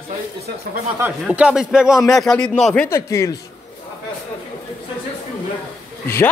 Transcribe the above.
Isso só vai matar a gente. O cabra pegou uma meca ali de 90 quilos. 600 quilos, né? Já?